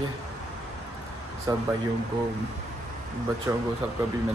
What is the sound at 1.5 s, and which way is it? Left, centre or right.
Speech, centre.